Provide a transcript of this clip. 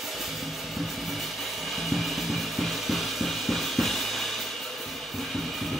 (no speech)